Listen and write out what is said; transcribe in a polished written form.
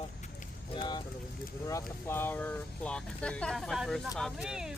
Yeah, we're at the flower clock thing. It's my first time here.